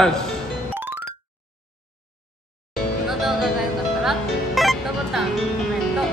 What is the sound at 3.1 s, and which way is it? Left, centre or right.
Music, centre.